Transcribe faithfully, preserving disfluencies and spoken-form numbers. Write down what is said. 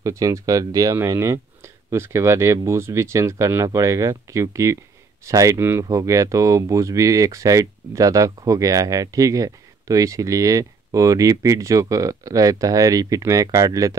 को चेंज कर दिया मैंने। उसके बाद ये बूश भी चेंज करना पड़ेगा क्योंकि साइड में हो गया तो बूश भी एक साइड ज़्यादा हो गया है, ठीक है। तो इसीलिए वो रिपीट जो रहता है रिपीट में काट लेता।